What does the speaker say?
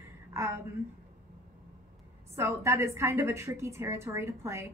So that is kind of a tricky territory to play.